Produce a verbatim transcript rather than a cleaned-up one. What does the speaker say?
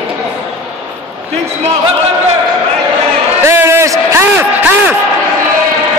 Think small. There it is. Half, half.